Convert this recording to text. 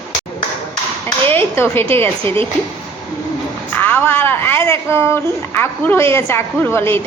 এই তো ফেটে গেছে, দেখি আবার। এই দেখুন আকুর হয়ে গেছে, আকুর বলে এটা।